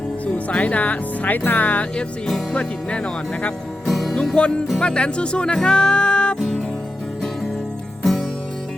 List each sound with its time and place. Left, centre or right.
0.3 s speech: left
2.0 s music: centre
2.5 s speech: left
3.8 s music: centre
4.1 s music: centre
4.8 s speech: centre
8.0 s music: centre